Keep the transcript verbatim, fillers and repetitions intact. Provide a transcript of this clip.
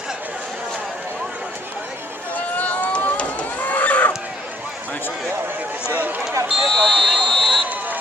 Nice kick.